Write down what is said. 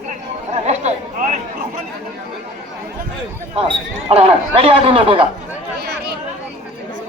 ಅಣ್ಣ, ನೆಕ್ಸ್ಟ್. ಅಣ್ಣ, ಅಣ್ಣ, ರೆಡಿ ಆಗ್ರಿ ನೀವು ಬೇಗ.